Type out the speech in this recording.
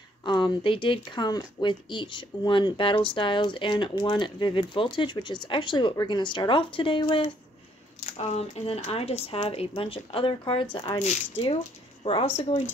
They did come with each one Battle Styles and one Vivid Voltage, which is actually what we're going to start off today with. And then I just have a bunch of other cards that I need to do. We're also going to